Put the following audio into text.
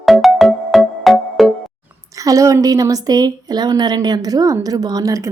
Hello అండి, నమస్తే. ఎలా ఉన్నారండి అందరూ? అందరూ బాగున్నారు.